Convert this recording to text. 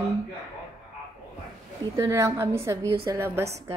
Dito na lang kami sa view sa labas.